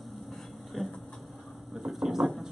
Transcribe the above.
Okay, the 15 seconds.